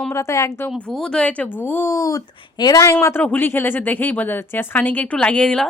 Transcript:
তোমরা তো একদম ভূত হয়েছে, ভূত। এরা একমাত্র হোলি খেলেছে দেখেই বোঝা যাচ্ছে। আর সানিকে একটু লাগিয়ে দিল।